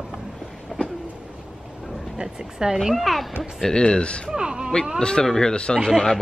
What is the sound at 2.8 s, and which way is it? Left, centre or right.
Speech, centre.